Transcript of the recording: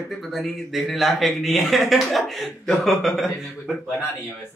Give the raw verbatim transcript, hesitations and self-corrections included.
पता नहीं देखने लायक है कि नहीं है। तो कुछ बना नहीं है वैसे।